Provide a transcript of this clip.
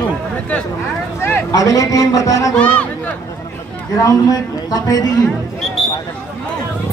अगली टीम बताना गौरव। ग्राउंड में सफेदी जी।